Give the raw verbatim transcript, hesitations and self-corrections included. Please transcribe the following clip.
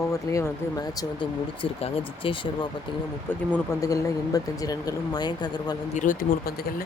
ஓவர்லேயே வந்து மேட்ச்சை வந்து முடிச்சிருக்காங்க. ஜித்தேஷ் சர்மா பார்த்தீங்கன்னா முப்பத்தி மூணு பந்துகளில் எண்பத்தஞ்சு ரன்களும், மயங்க் அகர்வால் வந்து இருபத்தி மூணு பந்துகளில்.